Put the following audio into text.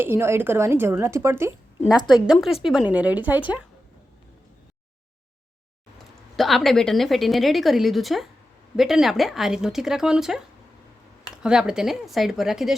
ઈનો add કરવાની જરૂર નથી પડતી. નાસ્તો એકદમ ક્રિસ્પી બનીને રેડી થાય છે. તો આપણે બેટરને ફેટીને રેડી કરી લીધું છે. બેટરને આપણે આ રીતનું થીક રાખવાનું છે. હવે આપણે તેને સાઈડ પર રાખી દઈશું.